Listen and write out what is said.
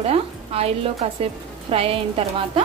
కూడా ఆయిల్లో కాసేపు ఫ్రై అయిన తర్వాత.